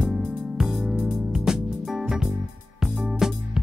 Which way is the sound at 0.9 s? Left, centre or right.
Right.